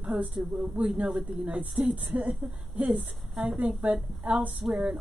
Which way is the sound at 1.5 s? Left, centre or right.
Right.